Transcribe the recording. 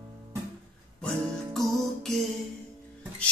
पलकों के।